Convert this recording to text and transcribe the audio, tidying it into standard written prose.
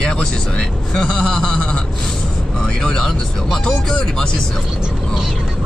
ややこしいですよね。うん、いろいろあるんですよ。まあ東京よりマシですよ。うん。